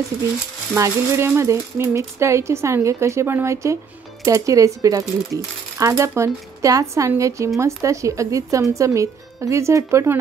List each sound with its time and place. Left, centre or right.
0.7 s speech: right